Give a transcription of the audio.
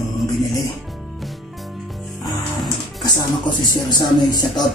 Binili. Kasama ko si Sir Sammy, shout out.